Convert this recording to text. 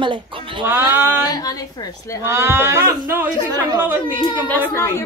One. Let Ane first. Let One. Ane first. Mom, no, you can come blow with me. You can blow it for me.